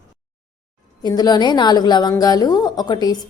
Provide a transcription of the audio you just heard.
ఇందులోనే 4 లవంగాలు, 1 టీ